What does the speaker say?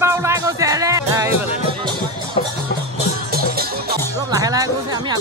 ওলাই গৈছে। অলপ লাহে লাহে গৈছে আমি।